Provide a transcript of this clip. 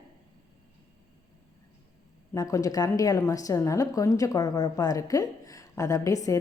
நான் கொஞ்சம் கரண்டியால் மசிச்சதுனால கொஞ்சம் குழ குழப்பாக இருக்குது. அதை அப்படியே.